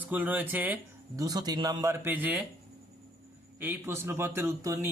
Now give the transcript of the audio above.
School রয়েছে 203 number পেজে। এই প্রশ্নপত্রের উত্তর নিয়ে।